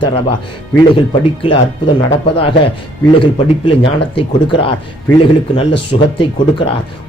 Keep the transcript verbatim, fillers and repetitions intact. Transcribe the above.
ரபா. பிள்ளைகள் படிக்கல அற்புதம் நடப்பதாக. பிள்ளைகள் படிப்பில் ஞானத்தை கொடுக்கிறார். பிள்ளைகளுக்கு நல்ல சுகத்தை கொடுக்கிறார்.